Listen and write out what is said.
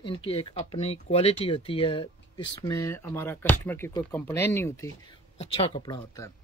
इनकी एक अपनी क्वालिटी होती है, इसमें हमारा कस्टमर की कोई कंप्लेन नहीं होती, अच्छा कपड़ा होता है।